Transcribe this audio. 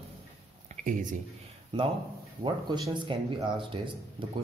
easy. Now what questions can be asked is, the